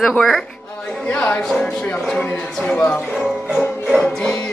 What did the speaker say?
Does it work? Yeah, actually, I'm tuning it to D.